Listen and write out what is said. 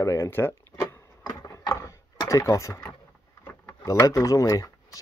Right into it. Take off the lid. There was only